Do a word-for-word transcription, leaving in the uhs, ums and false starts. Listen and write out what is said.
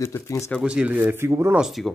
Detto e finisca così il figo pronostico.